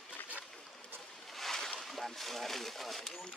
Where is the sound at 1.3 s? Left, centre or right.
Centre.